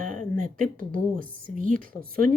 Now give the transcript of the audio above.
Не тепло, світло, сонячне.